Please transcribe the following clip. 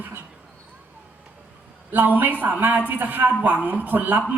เราไม่สามารถที่จะคาดหวังผลลัพธ์